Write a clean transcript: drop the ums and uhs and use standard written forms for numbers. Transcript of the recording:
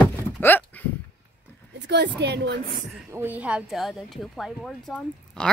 Oh. It's going to stand once we have the other two plyboards on. All